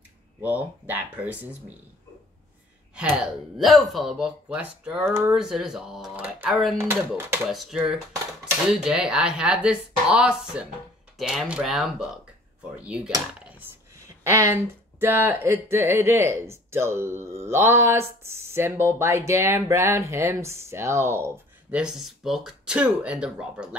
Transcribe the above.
Well, that person's me. Hello, fellow book questers. It is I, Aaron the Book Quester. Today I have this awesome Dan Brown book for you guys. And it is The Lost Symbol by Dan Brown himself. This is book 2 in the Robert